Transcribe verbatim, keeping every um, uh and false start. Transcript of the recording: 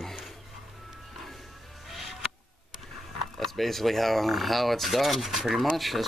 That's basically how, how it's done, pretty much. That's